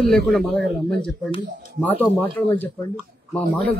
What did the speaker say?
లేకుండా మా దగ్గర రమ్మని చెప్పండి, మాతో మాట్లాడమని చెప్పండి, మా మాటలు.